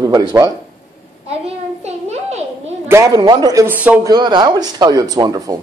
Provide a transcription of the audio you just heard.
Everybody's what? Everyone's same name, you know. Gavin Wonder, it was so good. I always tell you it's wonderful.